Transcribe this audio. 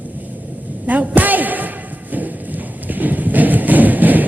แล้วไป